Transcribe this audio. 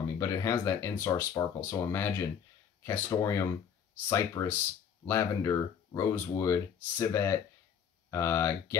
But it has that Ensar sparkle. So imagine castoreum, cypress, lavender, rosewood, civet,